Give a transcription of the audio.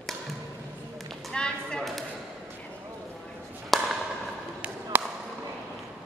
9-7.